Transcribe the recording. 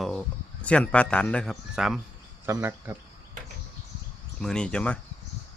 เซียนปลาตันนะครับสามสำนักครับ มื้อนี้จะมา